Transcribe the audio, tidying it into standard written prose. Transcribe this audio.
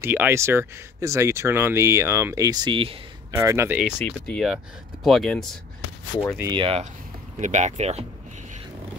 De-icer. This is how you turn on the AC, or not the AC, but the plug-ins for the in the back there.